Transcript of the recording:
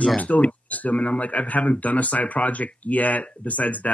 I'm still in the system, and I'm like, I haven't done a side project yet besides that.